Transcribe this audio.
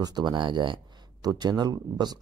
दुरुस्त बनाया जाए। तो चैनल बस।